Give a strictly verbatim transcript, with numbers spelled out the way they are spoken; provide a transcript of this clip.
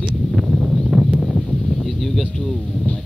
Is new guest to my.